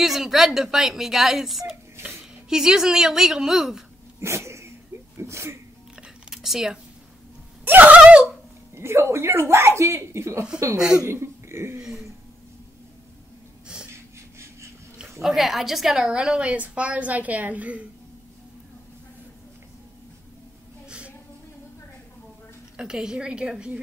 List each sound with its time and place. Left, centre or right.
0.0 s a woman's voice: centre
4.2 s sneeze: right
5.9 s a sound: centre
7.6 s a woman's voice: right
8.7 s speech: right
15.2 s a woman's voice: centre; by 17.8 s right
22.8 s a woman's voice: centre